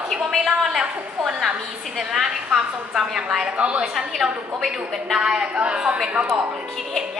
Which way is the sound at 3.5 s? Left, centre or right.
Right.